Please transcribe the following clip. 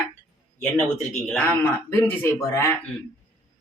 எண்ணெய் ஊற்றிருக்கீங்களா? ஆமா, பிரிஞ்சி செய்ய போறேன். ம்.